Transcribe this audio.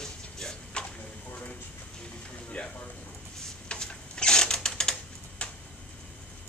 Yeah. And then quarter inch in between the parts.